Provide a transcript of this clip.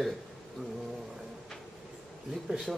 L'impressione.